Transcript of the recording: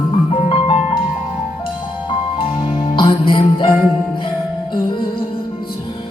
Annemden.